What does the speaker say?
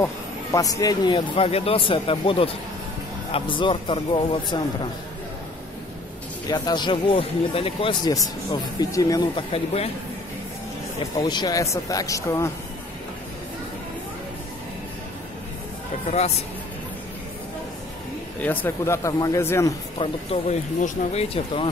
Последние два видоса это будут обзор торгового центра. Я-то живу недалеко здесь, в 5 минутах ходьбы. И получается так, что как раз если куда-то в магазин в продуктовый нужно выйти, то